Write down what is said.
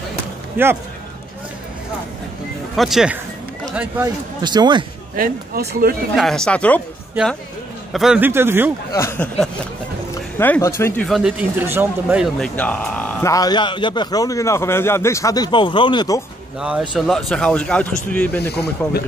Ja. Watje. Hey, bye. Is het jongen? En, alles gelukt? Ja, hij staat erop. Ja. Even een diepte-interview. Nee? Wat vindt u van dit interessante Medemblik? Nou, Nou ja, jij bent Groningen nou gewend. Ja, niks gaat niks boven Groningen, toch? Nou, zo gauw als ik uitgestudeerd ben, dan kom ik gewoon weer terug.